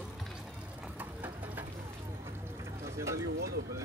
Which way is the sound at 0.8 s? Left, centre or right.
Right.